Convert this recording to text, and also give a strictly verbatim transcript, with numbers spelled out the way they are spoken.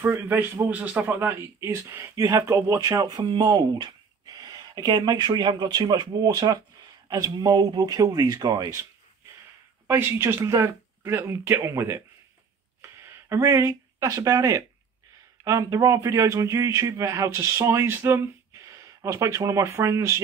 Fruit and vegetables and stuff like that is you have got to watch out for mould. Again, make sure you haven't got too much water, as mould will kill these guys. Basically, just let, let them get on with it. And really, that's about it. Um, there are videos on YouTube about how to size them. I spoke to one of my friends.